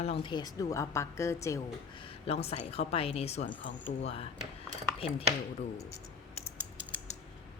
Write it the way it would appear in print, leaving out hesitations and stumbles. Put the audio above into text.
ลอง test ดูเอา Parker Gel ลองใส่เข้าไปในส่วนของตัว Pentel ดู